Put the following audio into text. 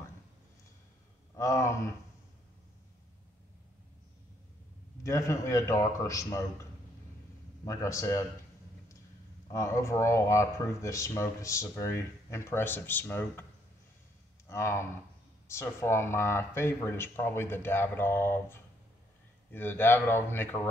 Definitely a darker smoke, like I said. Overall, I approve this smoke. This is a very impressive smoke. So far, my favorite is probably the Davidoff, either the Davidoff